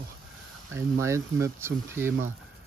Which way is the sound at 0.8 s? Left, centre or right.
Centre.